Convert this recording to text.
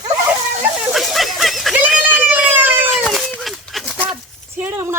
উস্তাদ, ছেড়ে।